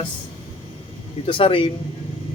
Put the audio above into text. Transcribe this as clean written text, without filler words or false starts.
Dito sa rim.